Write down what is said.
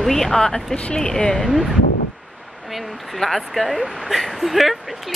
We are officially in, I mean, Glasgow. We're officially